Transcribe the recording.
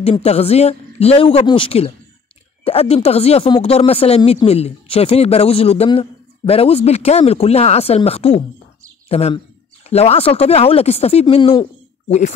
تقدم تغذية لا يوجد مشكلة، تقدم تغذية في مقدار مثلا 100 مللي. شايفين البراويز اللي قدامنا؟ براويز بالكامل كلها عسل مختوم، تمام. لو عسل طبيعي هقول لك استفيد منه.